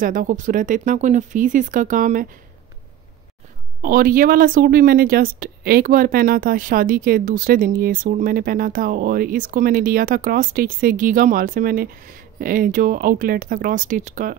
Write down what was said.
ज़्यादा खूबसूरत है, इतना कोई नफीस इसका काम है। और ये वाला सूट भी मैंने जस्ट एक बार पहना था, शादी के दूसरे दिन ये सूट मैंने पहना था। और इसको मैंने लिया था क्रॉस स्टिच से, गीगा मॉल से मैंने जो आउटलेट था क्रॉस स्टिच का।